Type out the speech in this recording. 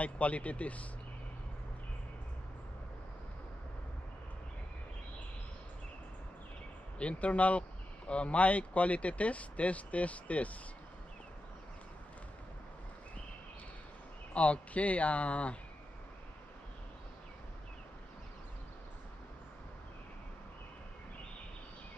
Quality test. Internal mic quality test, test, test, test. Okay.